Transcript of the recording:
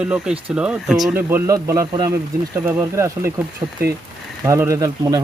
লোক এসেছিল, তো উনি বললো, বলার পরে আমি জিনিসটা ব্যবহার করে আসলে খুব সত্যি ভালো রেজাল্ট মনে।